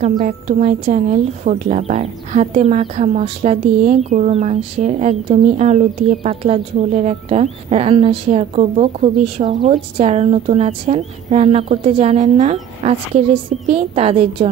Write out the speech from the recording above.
Welcome back to my channel food lover. হাতে মাখা মশলা দিয়ে গরু মাংসের একদমই আলু দিয়ে পাতলা ঝোলের একটা রান্না শেয়ার করব। খুবই সহজ, যারা নতুন আছেন রান্না করতে জানেন না, আজকের রেসিপি তাদের জন্য।